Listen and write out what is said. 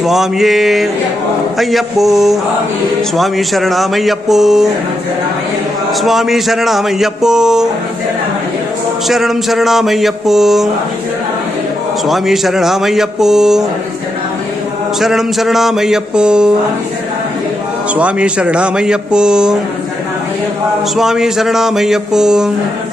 స్వామియే అయ్యప్పో స్వామి శరణమయ్యప్పో స్వామి శరణమయ్యప్పో శరణం శరణమయ్యప్పో స్వామి శరణమయ్యప్పో శరణం శరణమయ్యప్పో స్వామి శరణమయ్యప్పో స్వామి శరణమయ్యప్పో.